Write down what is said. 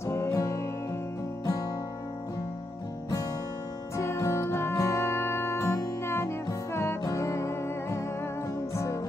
Till I'm 95 pounds.